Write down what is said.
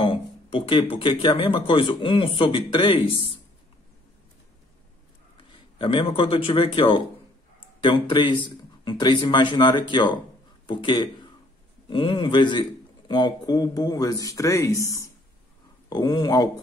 Por quê? Porque aqui é a mesma coisa, 1 sobre 3 é a mesma coisa que eu tiver aqui, ó. Tem um 3 imaginário aqui, ó. Porque 1 vezes 1 ao cubo vezes 3, ou 1 ao